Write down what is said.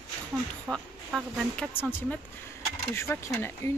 33 par 24 cm. Et je vois qu'il y en a une.